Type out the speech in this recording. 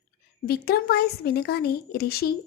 Vikram voice వినగానే రిషి.